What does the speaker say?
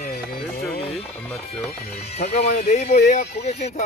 왼쪽이 안 맞죠? 네. 잠깐만요. 네이버 예약 고객센터.